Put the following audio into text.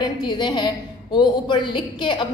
चीज़ें हैं वो ऊपर लिख के।